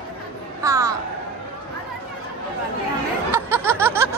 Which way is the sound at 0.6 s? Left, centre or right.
Centre.